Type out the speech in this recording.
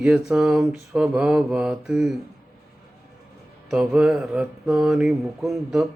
யசாம் ஸ்வபாவாத் தவ ரத்னானி முகுந்த.